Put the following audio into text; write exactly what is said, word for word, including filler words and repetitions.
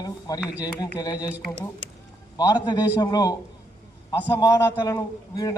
మరియు జై భీమ్ తెలియజేసుకుంటూ, భారతదేశంలో అసమానతలను వీడ.